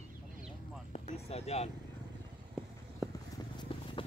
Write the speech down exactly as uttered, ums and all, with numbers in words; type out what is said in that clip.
સજા.